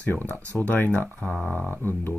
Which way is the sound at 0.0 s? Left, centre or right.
Left.